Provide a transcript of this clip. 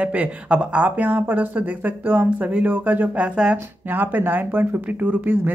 पे। अब आप यहाँ पर दोस्तों देख सकते हो हम सभी लोगों का जो पैसा है यहाँ पे 9.52 रुपीज़।